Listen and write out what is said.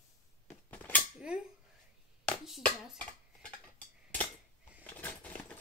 Ну, и сейчас.